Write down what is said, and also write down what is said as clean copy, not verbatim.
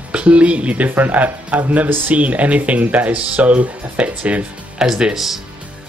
Completely different. I've never seen anything that is so effective as this.